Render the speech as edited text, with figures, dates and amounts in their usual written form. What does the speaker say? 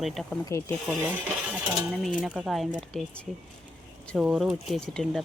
ഒന്ന് കയറ്റിയേക്കുള്ളൂ. അപ്പോൾ അങ്ങനെ മീനൊക്കെ കായം പുരട്ടി വെച്ച് ചോറ് ഊറ്റി വെച്ചിട്ടുണ്ട്.